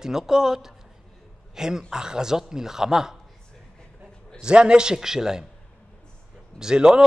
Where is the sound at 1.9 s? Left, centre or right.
Centre.